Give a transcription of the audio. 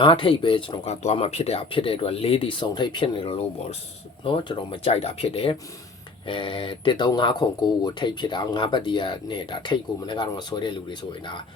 9ထိပ်ပဲကျွန်တော်ကသွားမှာဖြစ်တဲ့အတွက်လေးဒီစုံထိပ်ဖြစ်နေလို့ပေါ့နော်ကျွန်တော်မကြိုက်တာဖြစ်တယ်။အဲ135ခွန်9ကိုထိပ်ဖြစ်တာ5ပတ်တီကနဲ့ဒါထိပ်ကိုမနေ့ကတော့ဆွဲတဲ့လူတွေဆိုရင်ဒါ။